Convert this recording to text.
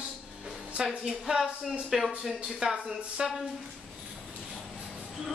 17 persons, built in 2007.